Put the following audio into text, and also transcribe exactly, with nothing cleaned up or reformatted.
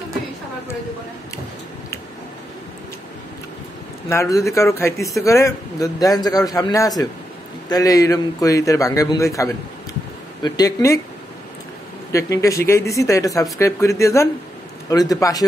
নাড়ু যদি কারো খাইতে ইচ্ছে করে, যদি দেখেন যে কারো সামনে আছে, তাহলে এইরকম করে তার ভাঙ্গাই ভুঙ্গাই খাবেন। তো টেকনিক টেকনিকটা শিখাই দিছি, তাই এটা সাবস্ক্রাইব করে দিয়ে যান। আর যদি পাশে।